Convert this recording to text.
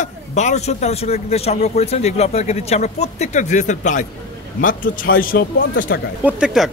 1200-1300 টাকা দিয়ে সংগ্রহ করেছেন, যেগুলো আপনাদেরকে দিচ্ছি আমরা প্রত্যেকটা ড্রেসের প্রাইস মাত্র 650 টাকায়। প্রত্যেকটা।